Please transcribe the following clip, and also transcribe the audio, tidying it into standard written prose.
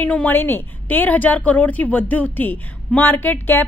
મળીને 13,000 કરોડથી વધુથી market cap.